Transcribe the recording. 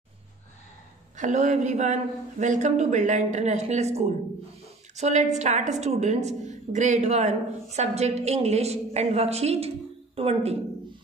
Hello everyone, welcome to Birla International School. So let's start students, grade 1, subject English and worksheet 20.